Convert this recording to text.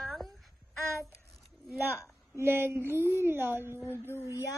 At la, leli, la, lu, lu, ya.